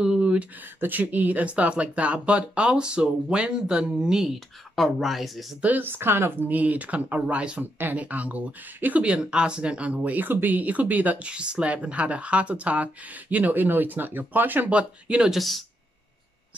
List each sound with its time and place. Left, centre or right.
0.0 s a sound: centre
0.7 s speech: right; by 4.3 s centre
4.7 s speech: centre
5.8 s a woman's voice: right
6.5 s speech: right
11.2 s speech: centre; by 14.7 s right
14.7 s speech: right
15.3 s speech: centre